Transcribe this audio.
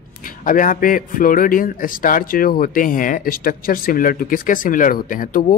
अब यहाँ पे फ्लोरिडिन स्टार्च जो होते हैं structure similar to किसके सिमिलर होते हैं, तो वो